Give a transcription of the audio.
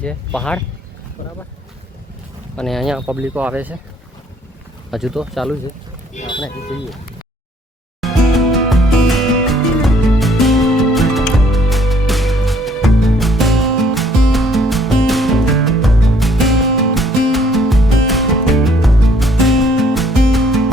છે પહાડ, બરાબર. અને અહીંયા પબ્લિકો આવે છે, હજુ તો ચાલુ છે. આપણે હજી જઈએ.